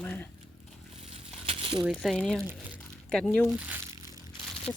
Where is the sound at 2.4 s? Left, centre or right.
Centre.